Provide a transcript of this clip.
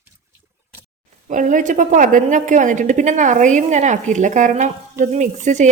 വെള്ളം ഒഴിച്ചപ്പോൾ പതഞ്ഞൊക്കെ വന്നിട്ടുണ്ട്. പിന്നെ നിറയും ഞാൻ ആക്കിയിട്ടില്ല, കാരണം ഇതൊന്ന് മിക്സ് ചെയ്യാൻ.